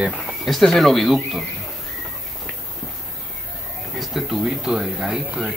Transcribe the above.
Este es el oviducto. Este tubito delgadito de